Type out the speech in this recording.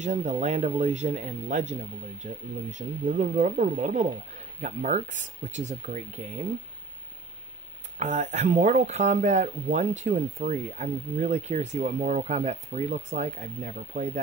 The Land of Illusion, and Legend of Illusion. You got Mercs, which is a great game. Mortal Kombat 1, 2, and 3. I'm really curious to see what Mortal Kombat 3 looks like. I've never played that.